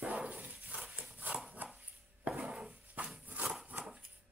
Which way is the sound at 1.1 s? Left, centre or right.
Right.